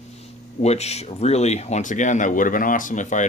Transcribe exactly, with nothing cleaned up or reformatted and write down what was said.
Which really, once again, that would have been awesome if I had.